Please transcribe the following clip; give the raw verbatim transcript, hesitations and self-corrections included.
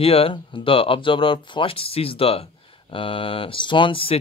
Here the observer first sees the uh, sun.